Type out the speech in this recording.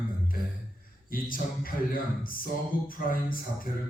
2008년 서브프라임 사태를